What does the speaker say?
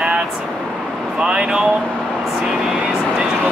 Hats and vinyl, CDs, and digital.